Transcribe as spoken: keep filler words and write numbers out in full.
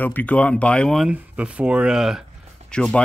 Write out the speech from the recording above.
Hope you go out and buy one before uh, Joe Biden.